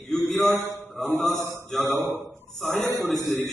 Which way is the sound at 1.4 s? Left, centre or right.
Right.